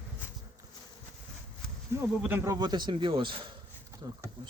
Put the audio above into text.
Ну, або будемо пробувати симбіоз. Так, ось.